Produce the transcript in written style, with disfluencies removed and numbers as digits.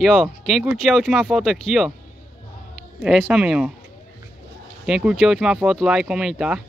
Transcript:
E ó, quem curtir a última foto aqui, ó, é essa mesmo, ó. Quem curtir a última foto lá e comentar.